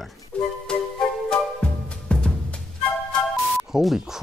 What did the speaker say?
Holy crap.